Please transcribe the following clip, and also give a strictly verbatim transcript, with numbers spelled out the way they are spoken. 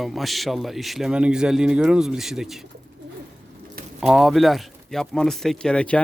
Maşallah işlemenin güzelliğini görüyor musunuz dişideki? Abiler, yapmanız tek gereken.